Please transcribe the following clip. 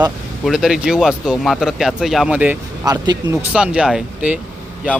कुठेतरी जीव वाचतो, मात्र त्याचं यामध्ये आर्थिक नुकसान जे आहे ते या.